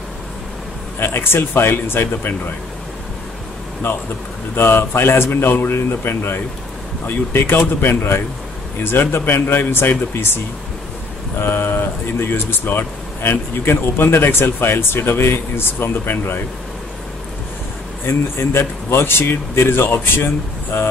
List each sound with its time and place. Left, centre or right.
0.9 s speech: left
4.6 s speech: left
18.0 s speech: left